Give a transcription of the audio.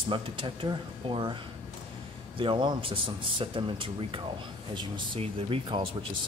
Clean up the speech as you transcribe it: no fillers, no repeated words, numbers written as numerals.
Smoke detector or the alarm system set them into recall. As you can see, the recall switch is